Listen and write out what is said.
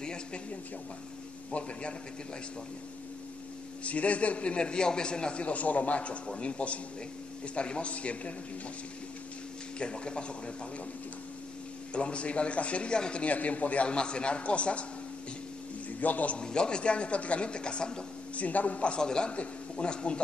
Experiencia humana. Volvería a repetir la historia. Si desde el primer día hubiesen nacido solo machos, por un imposible, estaríamos siempre en el mismo sitio. Que es lo que pasó con el Paleolítico. El hombre se iba de cacería, no tenía tiempo de almacenar cosas y vivió 2 millones de años prácticamente cazando, sin dar un paso adelante, unas puntas.